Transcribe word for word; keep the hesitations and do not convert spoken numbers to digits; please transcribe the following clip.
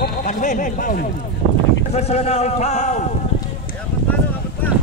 Manuel, foul. Personal foul.